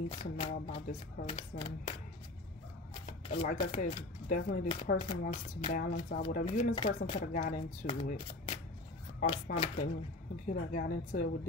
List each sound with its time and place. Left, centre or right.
0.1 s a woman's voice: left